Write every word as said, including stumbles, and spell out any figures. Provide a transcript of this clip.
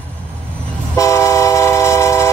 (no speech)